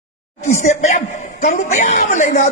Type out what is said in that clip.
Step ꯃꯌꯥꯝ, ꯀꯥꯡꯂꯨꯞ ꯃꯌꯥꯝ ꯑꯃ ꯂꯩꯅ꯫